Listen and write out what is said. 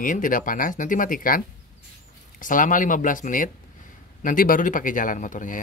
Tidak panas, nanti matikan selama 15 menit, nanti baru dipakai jalan motornya ya.